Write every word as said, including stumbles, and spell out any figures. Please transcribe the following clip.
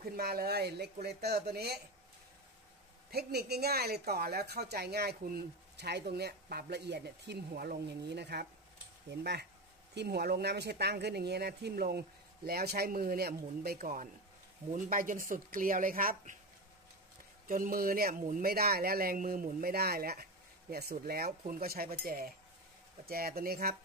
ขึ้นมาเลย regulator ตัวนี้ เทคนิคง่ายๆเลยต่อแล้วเข้าใจง่ายคุณใช้ตรงเนี้ยปรับละเอียดเนี่ยทิ่มหัวลงอย่างนี้นะครับ เห็นปะทิ่มหัวลงนะไม่ใช่ตั้งขึ้นอย่างนี้นะทิ่มลงแล้วใช้มือเนี่ยหมุนไปก่อน หมุนไปจนสุดเกลียวเลยครับ จนมือเนี่ยหมุนไม่ได้แล้วแรงมือหมุนไม่ได้แล้วเนี่ยสุดแล้วคุณก็ใช้ประแจ ประแจตัวนี้ครับ